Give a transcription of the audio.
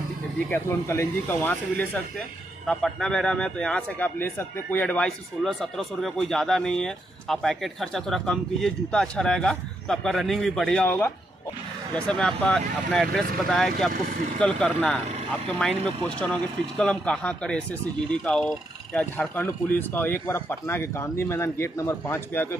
Decathlon कलेंजी का, वहाँ से भी ले सकते हैं। और आप पटना वगैरह में तो यहाँ से आप ले सकते हैं। कोई एडवाइस 1600-1700 रुपये कोई ज़्यादा नहीं है। आप पैकेट खर्चा थोड़ा कम कीजिए, जूता अच्छा रहेगा तो आपका रनिंग भी बढ़िया होगा। जैसे मैं आपका अपना एड्रेस बताया कि आपको फिजिकल करना है, आपके माइंड में क्वेश्चन हो कि फिजिकल हम कहाँ करें, SSC GD का हो या झारखंड पुलिस का हो, एक बार आप पटना के गांधी मैदान गेट नंबर 5 पे आकर।